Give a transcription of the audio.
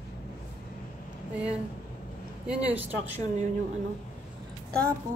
Ayan. Yan yung instruction, yun yung ano. Tapos,